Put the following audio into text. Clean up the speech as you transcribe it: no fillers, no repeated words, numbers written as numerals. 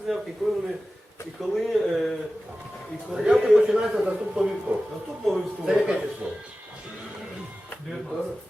Заявки, і коли Заявки починаються з наступного вівторка. Наступного вівторка. Це яке число?